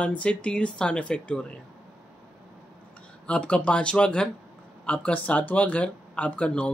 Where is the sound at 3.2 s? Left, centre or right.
Centre.